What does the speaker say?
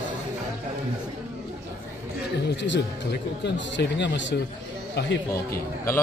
Cik Zul, kalau ikutkan saya dengar masa akhir. Oh, okey. Kalau